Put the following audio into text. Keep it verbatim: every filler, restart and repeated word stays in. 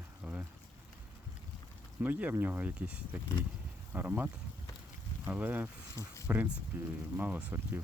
Але ну, є в нього якийсь такий аромат, але в, в принципі мало сортів.